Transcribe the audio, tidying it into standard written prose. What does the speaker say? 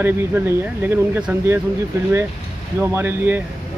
हमारे बीच में नहीं है, लेकिन उनके संदेश, उनकी फिल्में जो हमारे लिए।